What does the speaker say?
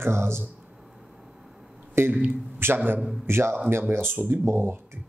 Casa. Ele já me ameaçou de morte.